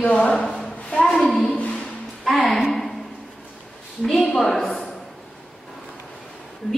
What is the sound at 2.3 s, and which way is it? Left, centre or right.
Speech, centre.